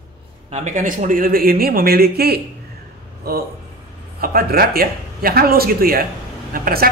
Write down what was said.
Nah, mekanisme ini memiliki drat ya, yang halus gitu ya. Nah, pada saat